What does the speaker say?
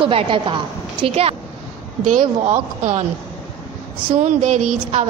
को बेटर कहा, ठीक है। They walk on, soon they reach a।